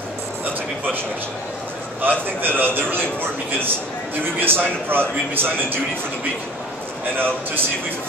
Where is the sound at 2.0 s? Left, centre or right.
Right.